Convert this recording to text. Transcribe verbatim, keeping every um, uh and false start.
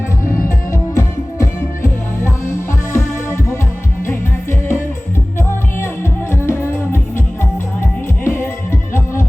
เขื่อนลำปาวผู้บ่าวให้มาเจอโนเนียมเมอไม่มีเงาใคร ลองเล